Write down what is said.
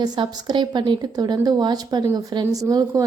Subscribe பண்ணிவிட்டு தொடர்ந்து watch பண்ணுங்கள் ஃப்ரெண்ட்ஸ். உங்களுக்கும்.